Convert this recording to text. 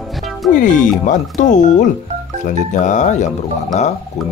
Wih, mantul. Selanjutnya yang berwarna kuning.